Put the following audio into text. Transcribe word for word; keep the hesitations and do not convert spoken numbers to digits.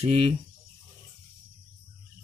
Three.